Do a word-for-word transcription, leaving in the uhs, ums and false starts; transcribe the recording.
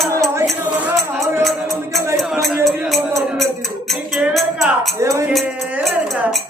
ఆగిన వల్ల ఆరు గంటల ముందుకే లైట్ బంద్ చేసి రెండు తలుపులు పెట్టింది. నీకేమెరక? ఏమైంది? ఏమెరక?